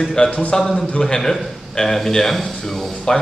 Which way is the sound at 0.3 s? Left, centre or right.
Left.